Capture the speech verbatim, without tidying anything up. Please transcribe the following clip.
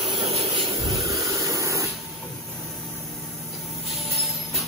(no speech)